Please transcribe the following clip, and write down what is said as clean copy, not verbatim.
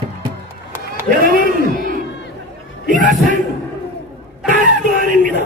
여러분, 이것은 딸도 아닙니다.